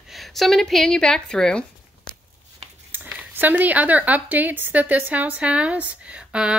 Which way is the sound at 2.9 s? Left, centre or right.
Right.